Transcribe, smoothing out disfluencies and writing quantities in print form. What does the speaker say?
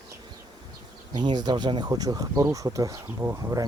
Гнізда вже не хочу порушувати, бо время.